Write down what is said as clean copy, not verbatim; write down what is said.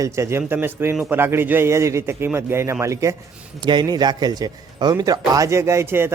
છે. જેમ તમે સ્ક્રીન ઉપર આગળ જોઈએ એ જ રીતે કિંમત ગાયના માલિકે ગાયની રાખેલ છે. હવે મિત્રો, આ જે ગાય છે એ.